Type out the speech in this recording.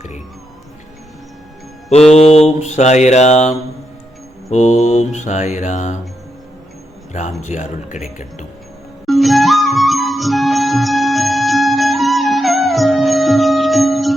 ஓம் சாய்ராம், ஓம் சாய்ராம். ராம்ஜி அருள் கிடைக்கட்டும்.